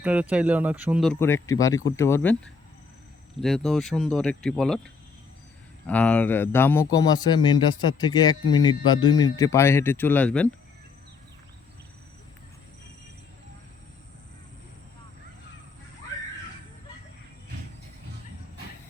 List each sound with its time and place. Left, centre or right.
0.0 s speech: centre
5.9 s a man's voice: centre